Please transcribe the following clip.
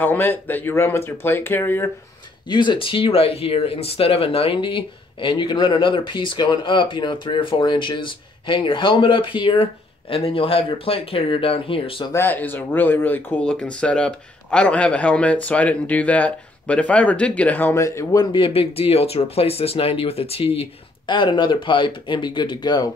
Helmet that you run with your plate carrier, use a T right here instead of a 90, and you can run another piece going up, you know, 3 or 4 inches. Hang your helmet up here, and then you'll have your plate carrier down here. So that is a really, really cool looking setup. I don't have a helmet, so I didn't do that. But if I ever did get a helmet, it wouldn't be a big deal to replace this 90 with a T, add another pipe, and be good to go.